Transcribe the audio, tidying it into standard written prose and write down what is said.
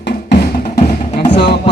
यांचं.